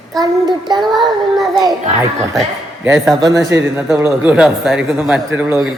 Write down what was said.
കണ്ടിട്ടാണ് വളരുന്നത്. ആയിക്കോട്ടെ ഗൈസ്, അപ്പം എന്നാ ശരി, ഇന്നത്തെ വ്ളോഗ് കൂടെ അവസാനിക്കുന്നു. മറ്റൊരു വ്ളോഗിൽ.